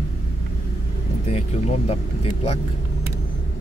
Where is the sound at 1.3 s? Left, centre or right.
Left.